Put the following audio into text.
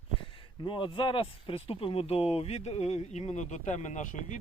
Ну а зараз приступимо до відео, іменно до теми нашого відео.